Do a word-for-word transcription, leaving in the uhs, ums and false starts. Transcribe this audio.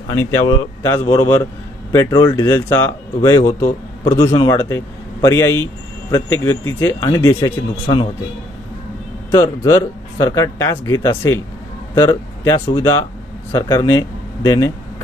आणि त्यावर त्याचबरोबर पेट्रोल डिझेलचा व्यय होतो, प्रदूषण वाढते, पर्यायी प्रत्येक व्यक्तीचे आणि देशाचे नुकसान होते. तर जर सरकार टॅक्स घेत असेल तर त्या सुविधा सरकारने देणे.